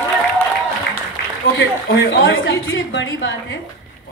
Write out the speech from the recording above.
Okay. और सबसे बड़ी बात है।